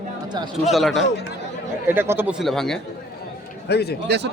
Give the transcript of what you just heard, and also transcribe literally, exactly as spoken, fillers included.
চুচালাটা এটা কত বলছিল ভাঙে? হয়ে গেছে। দেড়শো।